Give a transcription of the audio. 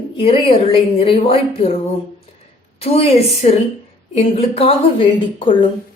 இறையருளை நிறைவாய் பெறுவோம். தூய சிறில் எங்களுக்காக வேண்டிக் கொள்ளும்.